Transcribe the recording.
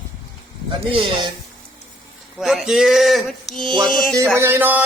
อันนี้ จุดจี จุดจี ขั่วจุดจีพ่อใหญ่น้